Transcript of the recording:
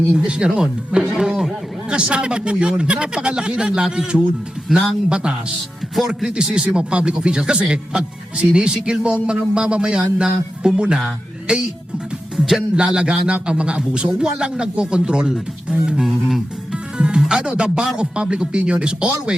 English niya roon. So, kasama po yun. Napakalaki ng latitude ng batas for criticism of public officials. Kasi pag sinisikil mo ang mga mamamayan na pumuna, eh, dyan lalaganap ang mga abuso. Walang nagkokontrol. Ano, the bar of public opinion is always